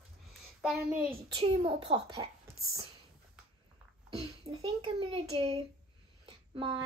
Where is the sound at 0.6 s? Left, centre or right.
Centre.